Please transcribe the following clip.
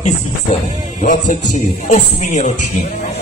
2023, osmý ročník.